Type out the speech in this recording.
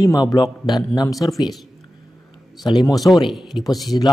5 blok dan 6 servis. Salimo Sore di posisi